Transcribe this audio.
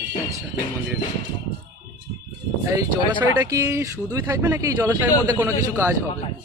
আচ্ছা। মেন মন্দিরের। এই জলাশয়টা কি শুধুই থাকবে নাকি এই জলাশয়ের মধ্যে কোনো কিছু কাজ হবে?